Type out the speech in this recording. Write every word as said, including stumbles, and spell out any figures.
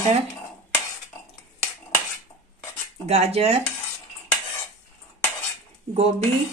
गाजर, गोभी।